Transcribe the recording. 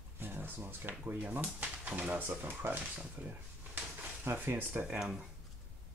Som man ska gå igenom. Jag kommer läsa från skärm sen för er. Här finns det en.